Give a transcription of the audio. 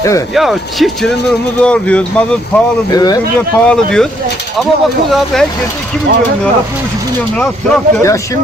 Evet. Ya çiftçinin durumu zor diyoruz, mazot pahalı diyoruz, gübre pahalı diyoruz. Ama bakıyoruz abi herkes 2 milyon lira, 1,5 milyon lira traktör. Ya şimdi.